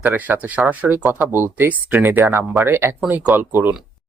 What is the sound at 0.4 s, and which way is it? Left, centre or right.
Speech, right.